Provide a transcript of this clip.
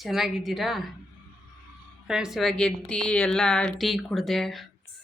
ಚೆನ್ನಾಗಿದ್ದೀರಾ ಫ್ರೆಂಡ್ಸ್? ಇವಾಗ ಎದ್ದು ಎಲ್ಲ ಟೀ ಕುಡಿದೆ.